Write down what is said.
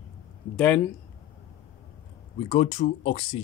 Then we go to oxygen.